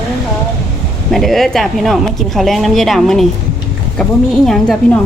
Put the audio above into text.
มาเด้อจ้าพี่น้องมากินข้าวแลงนำยายดาวมื้อนี้ ก็บ่มีอีหยังจ้าพี่น้อง